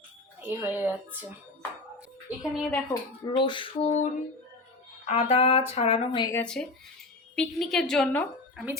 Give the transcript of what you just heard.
এ হয়ে যাচ্ছে। এখানে দেখো রসুন আদা ছাড়ানো হয়ে গেছে পিকনিকের জন্য। আমি।